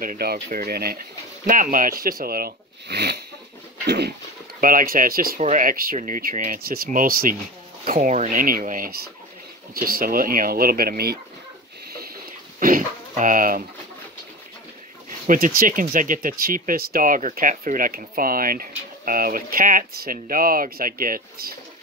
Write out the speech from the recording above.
Bit of dog food in it. Not much, just a little. But like I said, it's just for extra nutrients. It's mostly corn anyways. It's just a little, you know, a little bit of meat. With the chickens, I get the cheapest dog or cat food I can find. With cats and dogs, I get